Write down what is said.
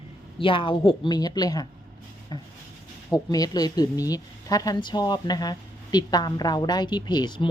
ยาว 6 เมตรเลยค่ะ 6 เมตรเลยผืนนี้ ถ้าท่านชอบนะคะ ติดตามเราได้ที่เพจ